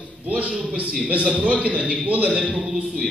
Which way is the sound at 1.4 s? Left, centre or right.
Right.